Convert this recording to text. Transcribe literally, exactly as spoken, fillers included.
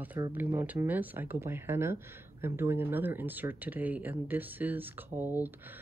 Author of Blue Mountain Miss. I go by Hannah. I'm doing another insert today, and this is called